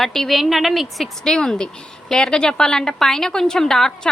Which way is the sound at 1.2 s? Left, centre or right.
Centre.